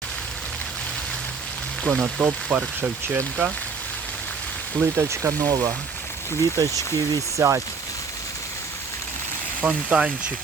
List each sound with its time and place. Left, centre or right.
1.9 s speech: centre
4.9 s speech: right
5.5 s speech: right
9.6 s speech: centre